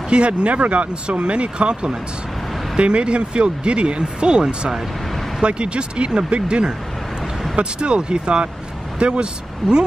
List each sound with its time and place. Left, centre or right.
0.1 s speech: right